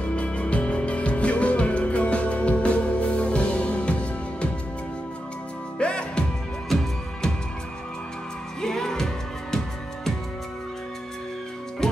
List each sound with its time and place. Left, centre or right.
0.0 s music: left
5.8 s music: centre
6.7 s music: centre
8.5 s music: centre
11.8 s music: centre